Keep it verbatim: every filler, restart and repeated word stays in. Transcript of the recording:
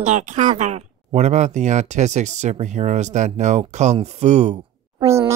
Undercover. What about the autistic superheroes that know Kung Fu? We